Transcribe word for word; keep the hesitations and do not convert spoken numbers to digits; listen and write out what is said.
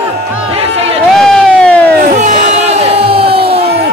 फिर से ये।